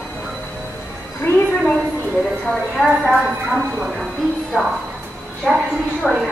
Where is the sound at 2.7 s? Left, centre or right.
Centre.